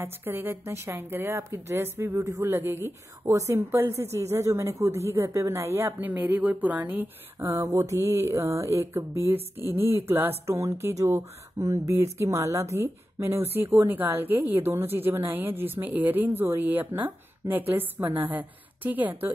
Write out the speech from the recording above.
Match करेगा, इतना shine करेगा, आपकी ड्रेस भी ब्यूटीफुल लगेगी। और सिंपल सी चीज़ है जो मैंने खुद ही घर पे बनाई है। अपनी मेरी कोई पुरानी वो थी एक बीड्स, इन्हीं ग्लास स्टोन की जो बीड्स की माला थी, मैंने उसी को निकाल के ये दोनों चीज़ें बनाई हैं, जिसमें इयररिंग्स और ये अपना नेकलेस बना है, ठीक है। तो।